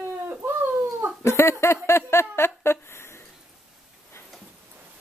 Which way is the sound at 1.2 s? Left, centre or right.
Left.